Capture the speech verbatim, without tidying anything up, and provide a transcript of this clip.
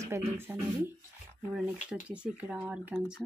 Spellings అనేవి. ఇప్పుడు next వచ్చేసి ఇక్కడ ఆర్గన్స్.